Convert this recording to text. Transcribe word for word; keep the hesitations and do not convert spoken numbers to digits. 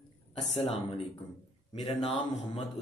अस्सलाम वालेकुम, मेरा नाम मोहम्मद।